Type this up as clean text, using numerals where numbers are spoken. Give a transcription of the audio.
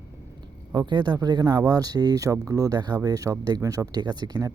ওকে, তারপরে এখানে আবার সেই সবগুলো দেখাবে, সব দেখবেন সব ঠিক আছে কিনা।